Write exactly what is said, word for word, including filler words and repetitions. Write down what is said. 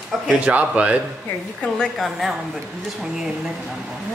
Okay. Good job, bud. Here, you can lick on that one, but this one you ain't licking on.